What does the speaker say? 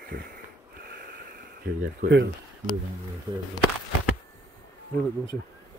Here, you gotta quit. Here. Move on. There we go. Move it, Lucy.